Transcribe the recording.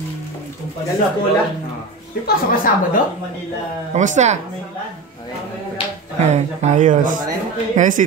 Galing cola. Di pasok ka Sabado? Kamusta? Eh, ayos. Eh, si